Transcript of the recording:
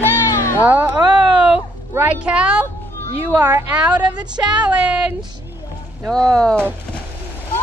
Uh-oh. Rykel, you are out of the challenge. No.